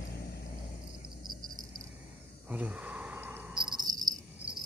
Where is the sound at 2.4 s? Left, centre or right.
Centre.